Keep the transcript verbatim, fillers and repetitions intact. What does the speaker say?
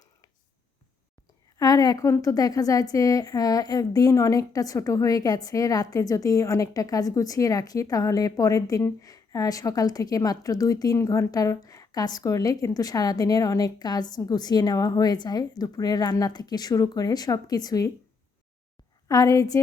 আর এখন তো দেখা যায় যে দিন অনেকটা ছোট হয়ে গেছে, রাতে যদি অনেকটা কাজ গুছিয়ে রাখি তাহলে পরের দিন সকাল থেকে মাত্র দুই তিন ঘন্টার কাজ করলে কিন্তু সারাদিনের অনেক কাজ গুছিয়ে নেওয়া হয়ে যায়, দুপুরের রান্না থেকে শুরু করে সব কিছুই। আর এই যে।